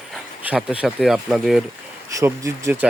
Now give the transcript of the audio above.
সাথে সাথে আপনাদের সবজির যে